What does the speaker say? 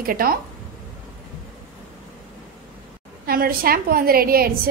இருக்கட்டும். நம்மளோட ஷாம்பு வந்து ரெடி ஆயிடுச்சு.